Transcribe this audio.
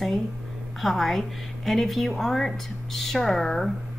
Say hi. And if you aren't sure